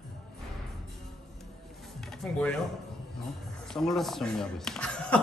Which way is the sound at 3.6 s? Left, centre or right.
Centre.